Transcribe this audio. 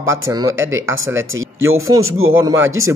Button no de aselect. Yɛwɔ phones bi wɔ hɔnom a gye sɛ.